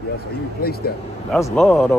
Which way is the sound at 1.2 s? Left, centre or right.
Centre.